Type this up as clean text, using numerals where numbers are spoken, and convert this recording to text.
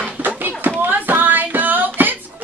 Because I know it's.